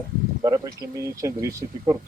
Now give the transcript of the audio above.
बऱ्यापैकी मी सेंद्रिय शेती करतो.